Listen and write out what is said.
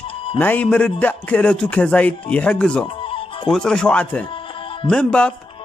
ናይ ምርዳእ ክእለቱ ከዛይድ ይሕግዞ። ቁጽሪ 7፣ ምንባብ።